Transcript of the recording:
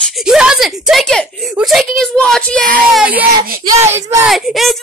He has it! Take it! We're taking his watch! Yeah, yeah, yeah, it's mine! It's